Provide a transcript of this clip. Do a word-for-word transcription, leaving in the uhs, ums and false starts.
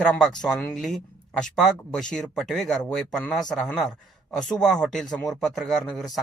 विश्रामबाग, सांगली. अशफाक बशीर पटवेगार, वय पन्नास, राहणार असुबा हॉटेलसमोर, पत्रकार नगर.